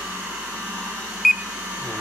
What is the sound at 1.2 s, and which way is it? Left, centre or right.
Beep, centre.